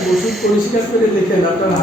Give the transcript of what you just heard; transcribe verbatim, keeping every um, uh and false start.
ওষুধ পরিষ্কার করে লেখেন আপনার।